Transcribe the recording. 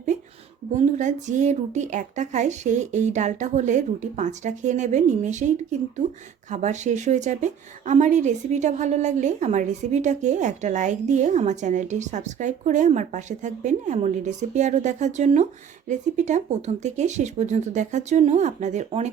বন্ধুরা, যে রুটি একটা খায় সে এই ডালটা হলে রুটি 5টা খেয়ে নেবে, নিমেষেই কিন্তু খাবার শেষ হয়ে যাবে। আমার এই রেসিপিটা ভালো লাগলে আমার রেসিপিটাকে একটা লাইক দিয়ে আমার চ্যানেলটি সাবস্ক্রাইব করে আমার পাশে থাকবেন এমনই রেসিপি আরও দেখার জন্য। রেসিপিটা প্রথম থেকে শেষ পর্যন্ত দেখার জন্য আপনাদের অনেক।